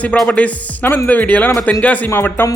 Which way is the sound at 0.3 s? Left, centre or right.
Left.